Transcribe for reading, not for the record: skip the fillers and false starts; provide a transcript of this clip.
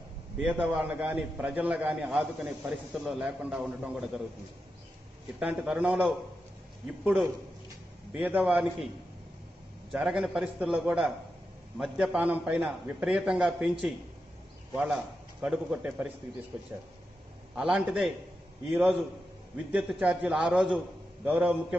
పేదవాళ్ళని కానీ ప్రజలను కానీ ఆదుకునే పరిస్థితుల్లో లేకుండా ఉండటం కూడా జరుగుతుంది. ఇట్లాంటి తరుణంలో ఇప్పుడు పేదవానికి జరగని పరిస్థితుల్లో కూడా మద్యపానం పైన విపరీతంగా పెంచి వాళ్ళ కడుపు కొట్టే పరిస్థితికి తీసుకొచ్చారు. అలాంటిదే ఈరోజు విద్యుత్ ఛార్జీలు ఆ రోజు గౌరవ ముఖ్యమంత్రి.